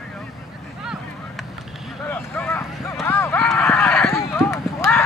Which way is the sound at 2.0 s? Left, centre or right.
Centre.